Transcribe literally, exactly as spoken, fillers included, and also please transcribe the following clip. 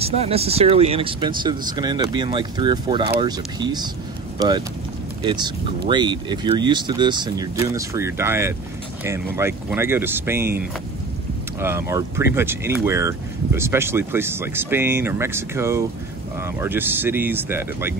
It's not necessarily inexpensive. It's gonna end up being like three or four dollars a piece, but it's great if you're used to this and you're doing this for your diet. And when, like when I go to Spain, um, or pretty much anywhere, but especially places like Spain or Mexico, um, or just cities that like